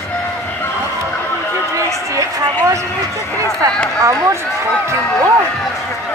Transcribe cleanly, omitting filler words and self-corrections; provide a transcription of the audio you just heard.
А может быть и 200, а может быть и 300, а может полкило.